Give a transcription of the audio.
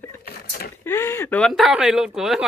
Đồ ăn tao này lộn của.